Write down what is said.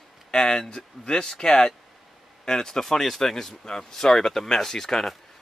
And this cat, and it's the funniest thing is, sorry about the mess, he's kind of